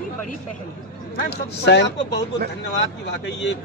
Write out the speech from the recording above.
बड़ी पहल है। मैम, सबसे पहले आपको बहुत बहुत धन्यवाद कि वाकई ये।